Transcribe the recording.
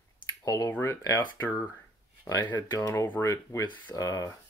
all over it after I had gone over it with